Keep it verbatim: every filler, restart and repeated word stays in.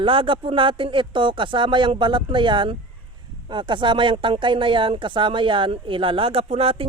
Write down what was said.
Laga po natin ito kasama yung balat na yan, ah, kasama yung tangkay na yan, kasama yan, ilalaga po natin.